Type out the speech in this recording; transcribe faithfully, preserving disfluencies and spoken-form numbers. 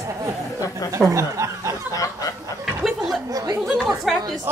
With a, li- with a little more practice.